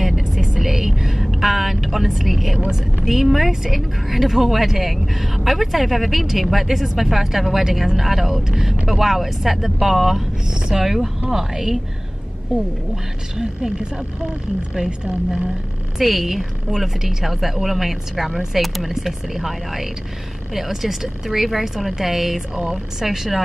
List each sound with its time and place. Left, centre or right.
0.0 s vehicle: centre
3.1 s a woman's voice: centre; by 14.0 s right
16.0 s a woman's voice: centre